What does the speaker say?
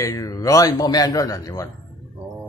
เฮ้ย บ่แม่นเด้อนั่นสิว่า โอ้